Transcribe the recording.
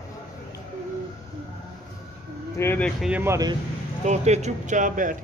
ये देखें, ये हमारे तोते चुपचाप बैठ।